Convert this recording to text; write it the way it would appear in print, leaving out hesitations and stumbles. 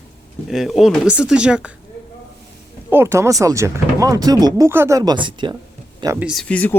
Onu ısıtacak. Ortama salacak. Mantığı bu. Bu kadar basit ya. Ya biz fizik